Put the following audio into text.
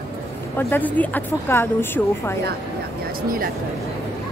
Oh, dat is die avocado show van je. Ja, is niet lekker.